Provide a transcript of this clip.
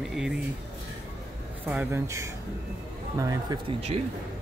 85-inch 950G.